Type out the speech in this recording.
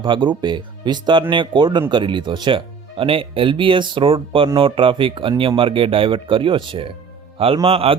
ભાગરૂપે વિસ્તારને કોર્ડન કરી લીધો છે અને એલબીએસ રોડ પરનો ટ્રાફિક અન્ય માર્ગે ડાયવર્ટ કર્યો છે. હાલમાં આ